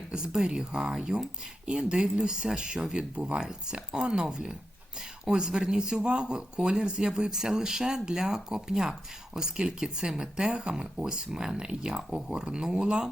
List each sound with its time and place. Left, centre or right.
0.1 s speech: centre